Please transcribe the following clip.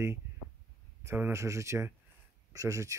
Całe nasze życie przeżyć.